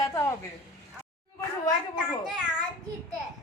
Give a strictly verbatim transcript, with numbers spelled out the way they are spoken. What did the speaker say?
ব্যথা হবে। ওয়াকে বকো। আর জিতে।